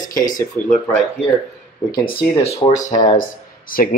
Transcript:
Case, if we look right here, we can see this horse has significant